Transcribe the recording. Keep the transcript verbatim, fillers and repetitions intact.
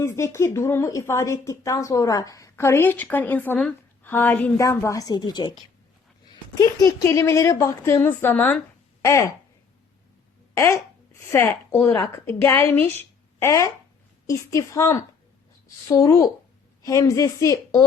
Denizdeki durumu ifade ettikten sonra karaya çıkan insanın halinden bahsedecek. Tek tek kelimelere baktığımız zaman e, e, f olarak gelmiş. E istifham, soru hemzesi.